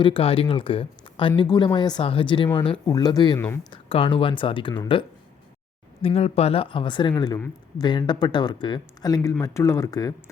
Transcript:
ഒരു കാര്യങ്ങൾക്ക് അനുകൂലമായ സാഹചര്യമാണ് ഉള്ളത് എന്നും കാണുവാൻ സാധിക്കുന്നുണ്ട്. നിങ്ങൾ പല അവസരങ്ങളിലും വേണ്ടപ്പെട്ടവർക്ക് അല്ലെങ്കിൽ മറ്റുള്ളവർക്ക്.